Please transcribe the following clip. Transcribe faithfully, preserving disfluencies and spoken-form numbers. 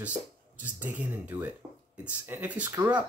Just, just dig in and do it. It's, and if you screw up,